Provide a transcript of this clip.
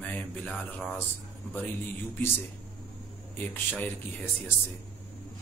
मैं बिलाल राज बरेली यूपी से एक शायर की हैसियत से।